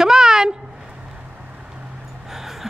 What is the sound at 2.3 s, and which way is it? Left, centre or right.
Music, centre.